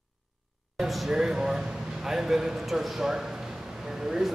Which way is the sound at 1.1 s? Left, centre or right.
Centre.